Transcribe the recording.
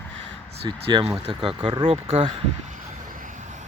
Цю тему, така коробка.